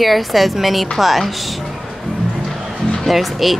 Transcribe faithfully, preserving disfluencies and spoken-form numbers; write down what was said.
Here says mini plush. There's eight.